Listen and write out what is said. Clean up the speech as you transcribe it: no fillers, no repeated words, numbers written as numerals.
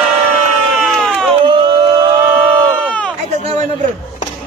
Ay, tataway mo, bro.